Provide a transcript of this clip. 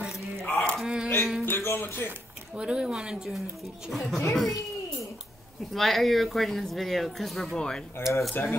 Hey, let go of my chain. What do we want to do in the future? Jerry! Why are you recording this video? Because we're bored. I got a